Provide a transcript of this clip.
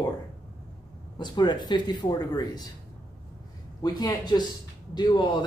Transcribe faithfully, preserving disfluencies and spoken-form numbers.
Let's put it at fifty-four degrees. We can't just do all